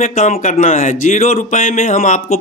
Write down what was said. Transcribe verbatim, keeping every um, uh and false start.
में काम करना है। जीरो रुपए में हम आपको।